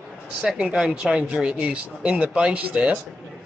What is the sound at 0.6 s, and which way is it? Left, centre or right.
Speech, centre.